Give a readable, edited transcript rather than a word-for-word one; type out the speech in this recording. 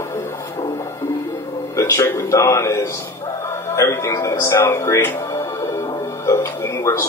The trick with Don is everything's going to sound great, but when he works